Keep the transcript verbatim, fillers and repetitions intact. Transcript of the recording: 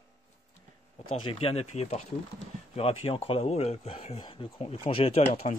Pourtant j'ai bien appuyé partout. Je vais appuyer encore là-haut, le, le, le, le congélateur est en train de